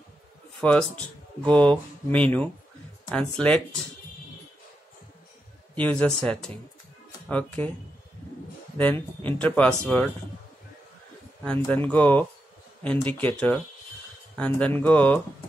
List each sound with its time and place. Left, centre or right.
0.6 s speech: centre
5.8 s speech: centre
8.7 s speech: centre
11.4 s speech: centre